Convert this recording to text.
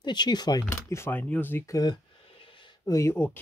Deci e fain, e fain. Eu zic că e ok.